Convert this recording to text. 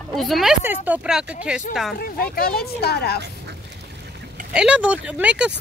Ուզում ես այս տոպրակը քեզ տամ։ Եկալեց տարավ։ Էլա որ մեկը։